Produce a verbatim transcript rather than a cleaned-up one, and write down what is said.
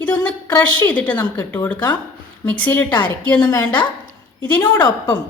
ഇതൊന്ന് ക്രഷ് ചെയ്തിട്ട് നമുക്ക് ഇട്ട് കൊടുക്കാം. മിക്സിയിലിട്ട് അരയ്ക്കുകയൊന്നും വേണ്ട. ഇതിനോടൊപ്പം